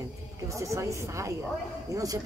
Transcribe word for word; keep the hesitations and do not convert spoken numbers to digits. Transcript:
Porque você só ensaia e não se